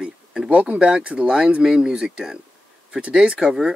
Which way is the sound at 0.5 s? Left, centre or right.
Right.